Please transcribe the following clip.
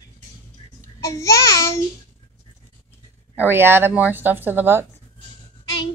And then... Are we adding more stuff to the book?